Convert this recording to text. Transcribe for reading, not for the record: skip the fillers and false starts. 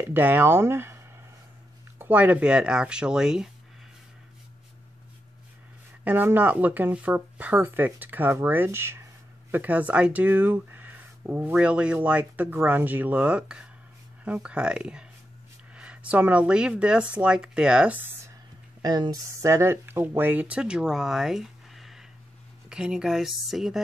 Down quite a bit actually. And I'm not looking for perfect coverage because I do really like the grungy look. Okay, so I'm going to leave this like this and set it away to dry. Can you guys see that?